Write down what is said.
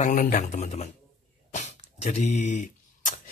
Nendang, teman-teman. Jadi.